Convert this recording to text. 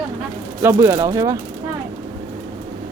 เราเบื่อแล้วใช่ปะ ใช่